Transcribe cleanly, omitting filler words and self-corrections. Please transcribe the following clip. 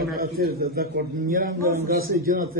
Atëherë, dakord, njëra nga se gjërat.